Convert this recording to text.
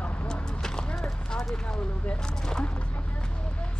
I didn't know a little bit.